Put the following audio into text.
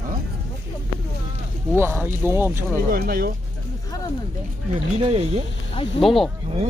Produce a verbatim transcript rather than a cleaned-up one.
우와, 이 농어 엄청나다. 이거 얼마요? 이거 살았는데. 이거 민어예요, 이게? 농어.